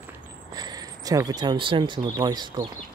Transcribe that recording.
Telford Town Centre on my bicycle.